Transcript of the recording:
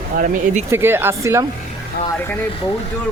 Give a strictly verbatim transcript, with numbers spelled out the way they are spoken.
আর আমি এদিক থেকে আসছিলাম, আর এখানে বহুত জোর।